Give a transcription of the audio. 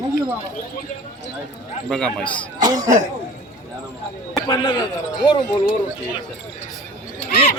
बघा म्हैस. 50,000 वरून बोल, वरून.